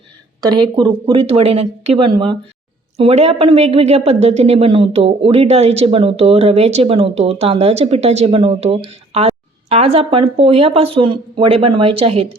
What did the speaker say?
तर हे कुरकुरीत वडे नक्की बनवा. वडे आपण वेगवेगळ्या पद्धतीने बनवतो. उडीद डाळीचे बनवतो, रव्याचे बनवतो, तांदळाच्या पिठाचे बनवतो. आज आपण पोह्यापासून वडे बनवायचे आहेत.